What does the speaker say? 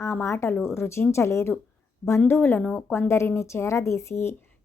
ఆ మాటలు రుచించలేదు. బంధువులను కొందరిని చేరదీసి.